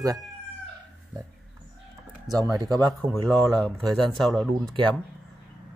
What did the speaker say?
Ra. Đấy. Dòng này thì các bác không phải lo là một thời gian sau là đun kém.